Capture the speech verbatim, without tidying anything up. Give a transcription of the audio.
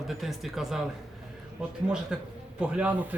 В дитинстві казали. От можете поглянути.